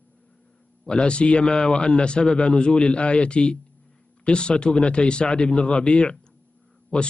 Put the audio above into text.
ولا سيما وأن سبب نزول الآية قصة ابنتي سعد بن الربيع.